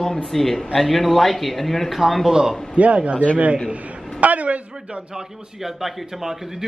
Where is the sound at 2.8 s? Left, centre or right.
Right.